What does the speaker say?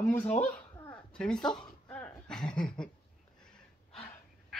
안 무서워? 재밌어?